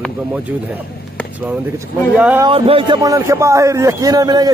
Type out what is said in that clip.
पर मौजूद है। स्लो के चकमा दिया है और भेजते बॉलर के बाहर, यकीन मिलेंगे।